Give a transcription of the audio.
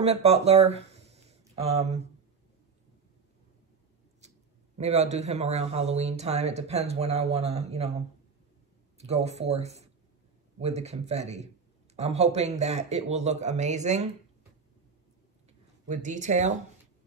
McButler. Maybe I'll do him around Halloween time. It depends when I want to, you know, go forth with the confetti. I'm hoping that it will look amazing with detail.